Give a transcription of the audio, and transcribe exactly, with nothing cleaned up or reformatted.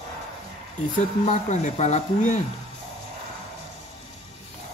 Et cette marque-là n'est pas là pour rien.